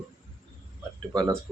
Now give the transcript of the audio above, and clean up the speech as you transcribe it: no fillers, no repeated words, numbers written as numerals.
മറ്റ് പല.